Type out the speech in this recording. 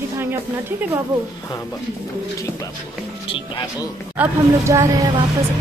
दिखाएंगे अपना, ठीक है बाबू? हाँ बाबू, ठीक बाबू, ठीक बाबू। अब हम लोग जा रहे हैं वापस।